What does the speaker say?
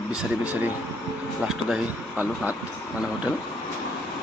বিচাৰি বিচাৰি লাষ্টত আহি পালোঁ হাট, মানে হোটেল।